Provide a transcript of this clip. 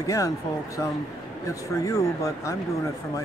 Again, folks, it's for you, but I'm doing it for my.